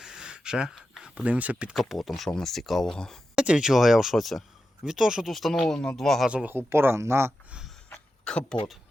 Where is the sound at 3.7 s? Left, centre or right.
Centre.